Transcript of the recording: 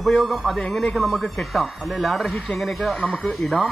ഉപയോഗം, അത് എങ്ങനെയൊക്കെ നമുക്ക് കെട്ടാം, അല്ലെ ലാഡർ ഹിച്ച് എങ്ങനെയൊക്കെ നമുക്ക് ഇടാം.